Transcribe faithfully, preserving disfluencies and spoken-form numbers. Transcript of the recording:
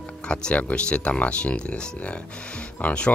活躍してたマシンでですね、あの、小